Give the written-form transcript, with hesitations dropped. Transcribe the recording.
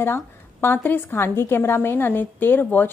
35 ખાનગી કેમેરામેન અને 13 વોચ.